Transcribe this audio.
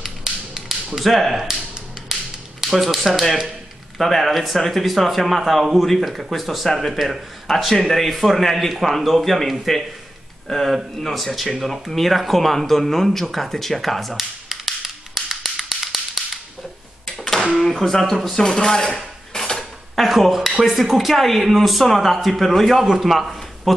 Cos'è? Questo serve... Vabbè, se avete visto la fiammata, auguri, perché questo serve per accendere i fornelli quando ovviamente non si accendono. Mi raccomando, non giocateci a casa. Cos'altro possiamo trovare? Ecco, questi cucchiai non sono adatti per lo yogurt, ma